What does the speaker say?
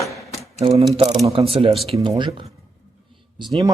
Елементарно канцелярський ножик. Знімаємо.